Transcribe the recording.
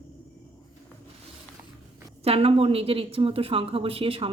4 নম্বর, নিজের ইচ্ছে মতো সংখ্যা বসিয়ে।